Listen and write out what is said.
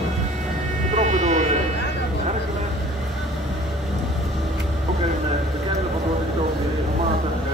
Getrokken door Hercules. Ook een bekende van Dordt die regelmatig.